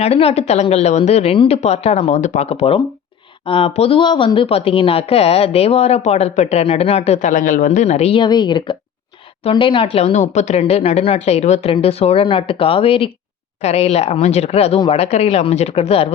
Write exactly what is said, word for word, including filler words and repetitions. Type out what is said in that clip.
நடுநாட்டு தலங்களில் வந்து ரெண்டு பார்ட்டாக நம்ம வந்து பார்க்க போகிறோம். பொதுவாக வந்து பார்த்திங்கனாக்க தேவார பாடல் பெற்ற நடுநாட்டு தலங்கள் வந்து நிறையவே இருக்குது. தொண்டை நாட்டில் வந்து முப்பத்தி ரெண்டு, நடுநாட்டில் இருபத்தி ரெண்டு, சோழ நாட்டு காவேரி கரையில் அமைஞ்சிருக்கிற, அதுவும் வடகரையில் அமைஞ்சிருக்கிறது அறுபத்தி.